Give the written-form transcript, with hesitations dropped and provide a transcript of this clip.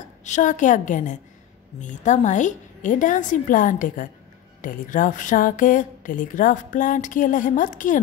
ශාකයක් ගැන. මේ තමයි ඒ ඩාන්සින් ප්ලාන්ට් එක. ටෙලිග්‍රාෆ් ශාකය, ටෙලිග්‍රාෆ් ප්ලාන්ට් කියලා එහෙමත් කියනවා.